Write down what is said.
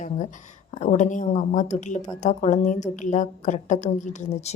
உடனே அவங்க அம்மா தொட்டிலில் பார்த்தா குழந்தையும் தொட்டிலில் கரெக்டாக தூங்கிட்டு இருந்துச்சு.